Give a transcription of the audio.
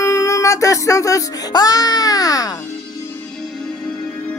Not this, not this. Ah!